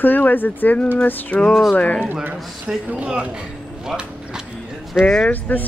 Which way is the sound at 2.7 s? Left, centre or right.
Centre.